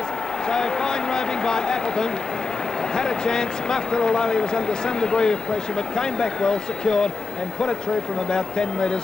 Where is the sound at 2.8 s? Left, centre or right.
Left.